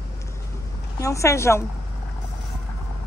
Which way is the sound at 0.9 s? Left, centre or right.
Centre.